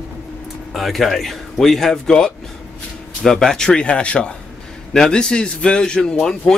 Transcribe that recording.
Okay, we have got the battery hasher. Now this is version 1.